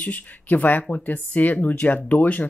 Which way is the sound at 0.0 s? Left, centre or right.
Left.